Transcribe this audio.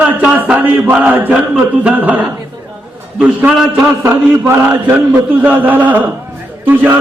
दुष्काळाच्या साली बाळा जन्म तुझा झाला, दुष्काळाच्या साली बाळा जन्म तुझा झाला. तुझ्या.